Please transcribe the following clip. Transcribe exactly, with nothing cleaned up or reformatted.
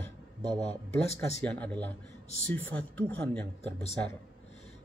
Bahwa belas kasihan adalah sifat Tuhan yang terbesar.